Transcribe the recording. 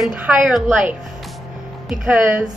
Entire life, because